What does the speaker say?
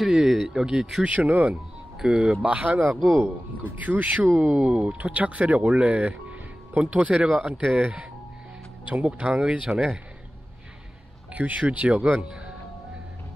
확실히 여기 규슈는 그 마한하고 그 규슈 토착 세력, 원래 본토 세력한테 정복당하기 전에 규슈 지역은.